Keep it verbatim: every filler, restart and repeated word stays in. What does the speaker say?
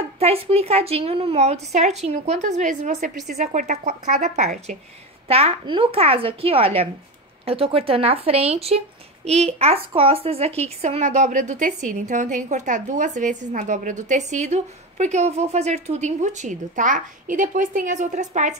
Tá explicadinho no molde certinho quantas vezes você precisa cortar cada parte, tá? No caso aqui, olha, eu tô cortando a frente e as costas aqui que são na dobra do tecido. Então, eu tenho que cortar duas vezes na dobra do tecido, porque eu vou fazer tudo embutido, tá? E depois tem as outras partes.